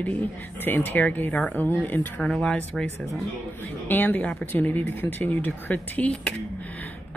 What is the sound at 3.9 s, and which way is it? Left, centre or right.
Speech, left.